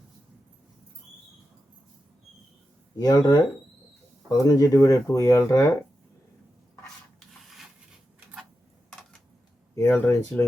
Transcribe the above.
7.5, 15 divided 2 7.5, 7.5 இன்ச்சில்.